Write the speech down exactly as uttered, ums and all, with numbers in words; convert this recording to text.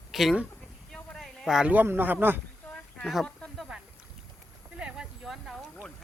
เข็ง ปลาร่วมเนาะครับเนาะ นะครับ ต้นตัวบัน ที่แรกว่าสิย้อนเรา